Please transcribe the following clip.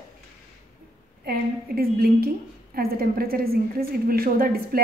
And it is blinking. As the temperature is increased, it will show the display.